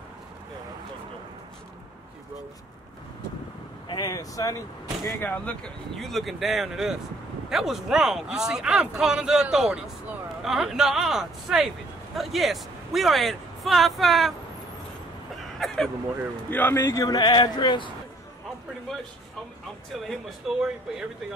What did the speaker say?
Yeah, that's good. Keep rolling. And Sonny, you ain't gotta look. You looking down at us. That was wrong. You see, I'm calling the authorities. No, save it. Yes, we are at 55. Give him more hair. You know what I mean? Giving the address. I'm pretty much, I'm telling him a story, but everything.